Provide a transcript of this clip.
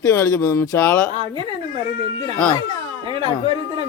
മേടിച്ച ചാള. അങ്ങനെയൊന്നും പറയുന്നത് എന്തിനാ? ഞങ്ങളുടെ അക്വേറിയത്തിനെ.